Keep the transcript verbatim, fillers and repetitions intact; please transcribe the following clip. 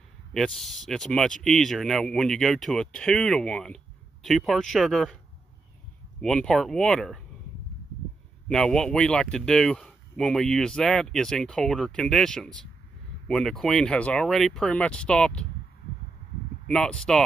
It's, it's much easier. Now, when you go to a two to one, two part sugar, one part water. Now, what we like to do when we use that is in colder conditions, when the queen has already pretty much stopped, not stopped.